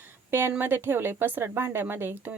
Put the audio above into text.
पॅनमध्ये ठेवलं आहे पसरट भांड्यामध्ये. तुम्ही.